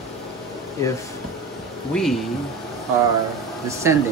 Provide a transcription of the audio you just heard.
If we are descending.